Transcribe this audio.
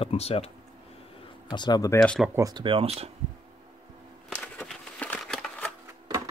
And set. That's what I have the best luck with, to be honest.